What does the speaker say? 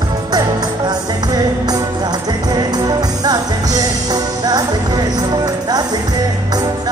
Nateke, nateke, nateke, nateke, nateke.